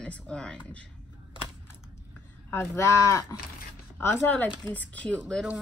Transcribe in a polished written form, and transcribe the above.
It's orange. I have that. I also have like these cute little